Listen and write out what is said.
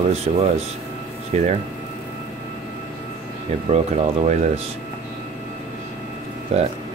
Loose it was. See there? It broke it all the way loose. But